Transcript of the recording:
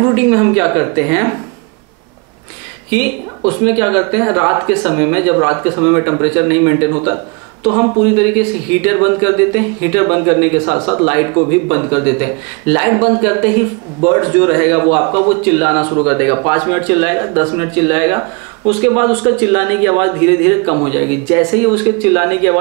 Brooding में हम क्या करते हैं कि उसमें क्या करते हैं, रात के समय में, जब रात के समय में टेम्परेचर नहीं मेंटेन होता तो हम पूरी तरीके से हीटर बंद कर देते हैं। हीटर बंद करने के साथ साथ लाइट को भी बंद कर देते हैं। लाइट बंद करते ही बर्ड्स जो रहेगा वो आपका वो चिल्लाना शुरू कर देगा। 5 मिनट चिल्लाएगा, 10 मिनट चिल्लाएगा, उसके बाद उसका चिल्लाने की आवाज़ धीरे धीरे कम हो जाएगी। जैसे ही उसके चिल्लाने की आवाज़